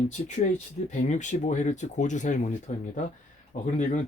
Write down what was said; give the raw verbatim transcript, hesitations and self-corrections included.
인치 큐에이치디 백육십오 헤르츠 고주사율 모니터입니다. 어, 그런데 이거는